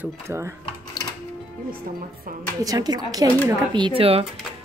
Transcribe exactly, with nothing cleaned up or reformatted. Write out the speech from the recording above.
Tutto, eh. Io mi sto ammazzando. E c'è anche il cucchiaino, capito?